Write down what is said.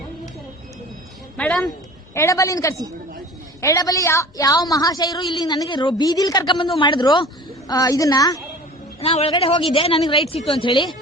Madam, ಎಡಬಲಿನ ಕರ್ಸಿ. ಎಡಬಲಿ ಯಾವ ಮಹಾಶಯರು ಇಲ್ಲಿ ನನಗೆ ಬೀದಿಲಿ ಕರ್ಕೊಂಬಂದು ಮಾಡಿದ್ರು ಇದನ್ನ. ನಾ ಒಳಗಡೆ ಹೋಗಿದ್ದೆ, ನನಗೆ ರೈಟ್ ಸಿಕ್ತು ಅಂತ ಹೇಳಿ.